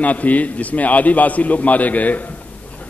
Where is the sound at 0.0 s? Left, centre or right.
Left.